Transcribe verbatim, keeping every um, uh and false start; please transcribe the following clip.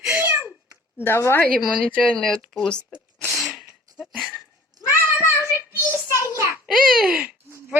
Давай йому, нічого не відпусти. Мама вже пісяє. Ех.